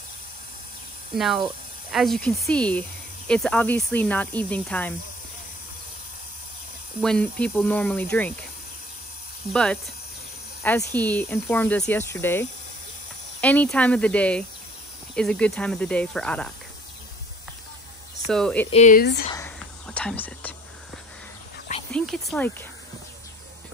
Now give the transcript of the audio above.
Now, as you can see, it's obviously not evening time when people normally drink. But as he informed us yesterday, any time of the day is a good time of the day for arak. So it is, what time is it? I think it's like